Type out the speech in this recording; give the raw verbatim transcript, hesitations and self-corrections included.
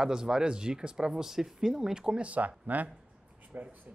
Várias dicas para você finalmente começar, né? Espero que sim.